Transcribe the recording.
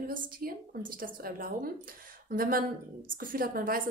Investieren und sich das zu erlauben. Und wenn man das Gefühl hat, man weiß